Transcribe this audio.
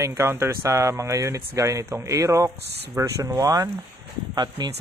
Encounter sa mga units gaya nitong Aerox version 1 at minsan.